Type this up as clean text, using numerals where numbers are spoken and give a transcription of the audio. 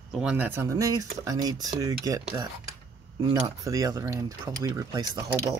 The one that's underneath, I need to get that nut for the other end, probably replace the whole bolt.